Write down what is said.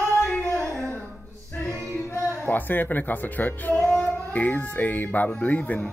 Parthenia Pentecostal Church is a Bible-believing